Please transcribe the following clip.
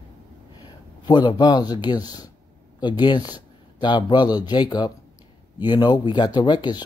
For the violence against thy brother Jacob. You know, we got the records.